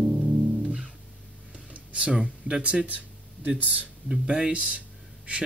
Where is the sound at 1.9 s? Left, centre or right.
Right.